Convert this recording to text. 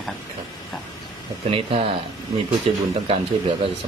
ครับ ครับ ครับทีนี้ถ้ามีผู้ใจบุญต้องการช่วยเหลือก็จะ